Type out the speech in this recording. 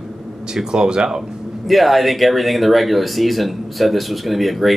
to close out. Yeah, I think everything in the regular season said this was going to be a great